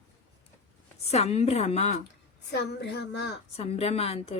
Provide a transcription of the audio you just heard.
ಸಂಭ್ರಮ. ಸಂಭ್ರಮ. ಸಂಭ್ರಮ ಅಂತ.